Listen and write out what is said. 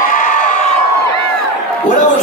When I was